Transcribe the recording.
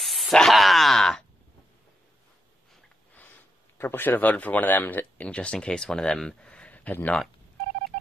Ah! Purple should have voted for one of them, just in case one of them had not.